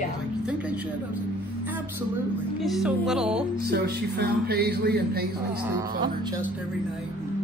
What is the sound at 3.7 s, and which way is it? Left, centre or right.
Speech, right.